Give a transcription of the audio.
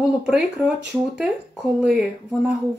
Було прикро чути, коли вона